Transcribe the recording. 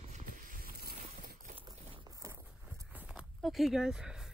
Okay guys.